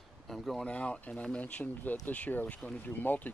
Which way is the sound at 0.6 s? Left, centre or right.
Left.